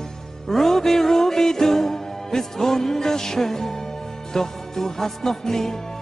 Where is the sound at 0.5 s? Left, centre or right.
Centre.